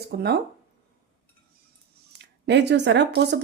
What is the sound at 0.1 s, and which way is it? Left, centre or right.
Speech, right.